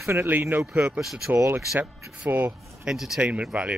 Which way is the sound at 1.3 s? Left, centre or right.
Right.